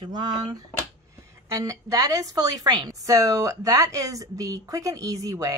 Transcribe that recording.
Too long. And that is fully framed. So that is the quick and easy way.